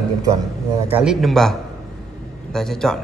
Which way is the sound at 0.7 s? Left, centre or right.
Centre.